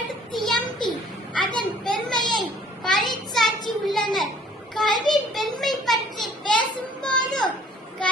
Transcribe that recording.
அடுத்து எம்பி அதன் பெருமையை பறைசாற்றி உள்ளனர். கல்வியின் பெருமை பற்றி பேசும்போது.